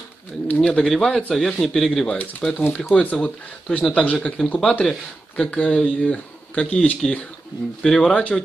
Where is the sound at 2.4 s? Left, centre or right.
Centre.